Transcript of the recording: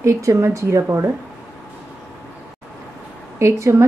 1 चम्मच जीरा पाउडर, 1 चम्मच।